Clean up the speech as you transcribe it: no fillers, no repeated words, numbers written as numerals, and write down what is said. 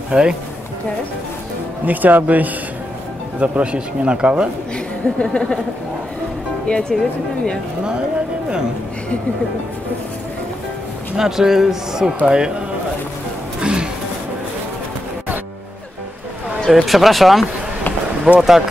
Hej. Cześć. Nie chciałabyś zaprosić mnie na kawę? Ja ciebie czy ty mnie? No ja nie wiem. Znaczy, słuchaj. Przepraszam, bo tak.